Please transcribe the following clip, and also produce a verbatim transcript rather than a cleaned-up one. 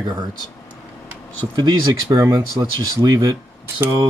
Megahertz. So for these experiments, let's just leave it. So.